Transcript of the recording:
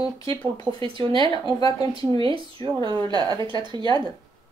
Ok pour le professionnel, on va continuer avec la triade.